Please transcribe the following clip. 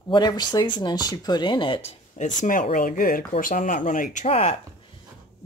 Whatever seasoning she put in it, it smelled really good. Of course, I'm not going to eat tripe.